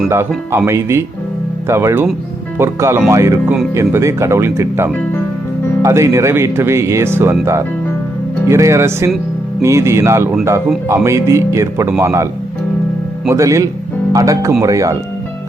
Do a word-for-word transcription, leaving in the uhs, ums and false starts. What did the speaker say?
உண்டாகும் அமைதி தவழும் பொற்காலமாயிருக்கும் என்பதே கடவுளின் திட்டம். அதை நிறைவேற்றவே இயேசு வந்தார். இறையரசின் நீதியினால் உண்டாகும் அமைதி ஏற்படுமானால், முதலில் அடக்குமுறையால்.